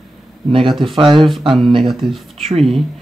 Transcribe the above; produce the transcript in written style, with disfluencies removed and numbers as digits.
Negative 5 and negative 3.